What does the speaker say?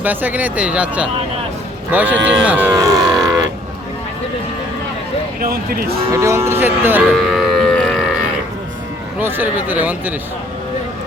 বেচা কিনে 23। আচ্ছা, বয়সে 3 মাস। এটা 29। এটা 29-এ দিতে পারবে, ক্রোসের ভিতরে 29।